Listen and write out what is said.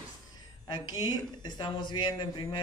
Aquí estamos viendo en primer